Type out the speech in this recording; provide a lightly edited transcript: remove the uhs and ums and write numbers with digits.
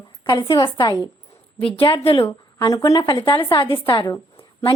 కలిసి వస్తాయి. విద్యార్థులు అనుకున్న ఫలితాలు సాధిస్తారు.